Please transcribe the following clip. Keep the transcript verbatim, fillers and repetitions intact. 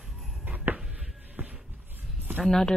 Another.